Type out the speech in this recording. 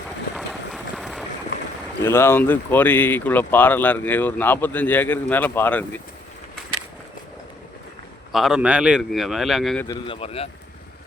இதெல்லாம் வந்து கோரிக்குள்ளே பாறைலாம் இருக்குங்க. இது ஒரு 45 ஏக்கருக்கு மேலே பாறை இருக்குது. பாறை மேலே இருக்குங்க. மேலே அங்கங்கே தெரியுதா பாருங்கள்.